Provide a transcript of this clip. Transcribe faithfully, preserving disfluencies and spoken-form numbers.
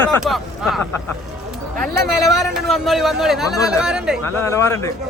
ആ. നല്ല നിലവാരമുണ്ട്, വന്നോളി വന്നോളി, നല്ല നിലവാരമുണ്ട്. നല്ല നിലവാരമുണ്ട്.